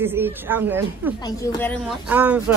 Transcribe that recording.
Is each Amen. Thank you very much. I'm from.